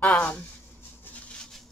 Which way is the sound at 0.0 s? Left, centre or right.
Left.